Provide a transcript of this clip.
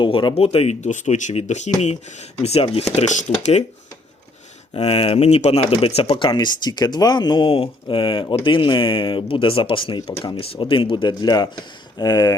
Довго працюють, устойчиві до хімії. Взяв їх три штуки. Мені понадобиться покамість тільки два, но один буде запасний покамість. Один буде для